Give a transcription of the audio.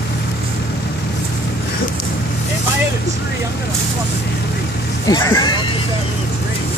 If I hit a tree, I'm gonna fucking freak. Don't hit that little tree.